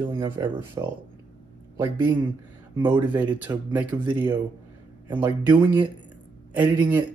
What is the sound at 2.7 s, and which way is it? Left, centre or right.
Speech, centre.